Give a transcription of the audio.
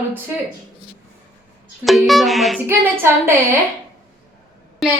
ఛీ. ప్లీజ్ అమ్మ, చికెన్ తెచ్చా అంటే.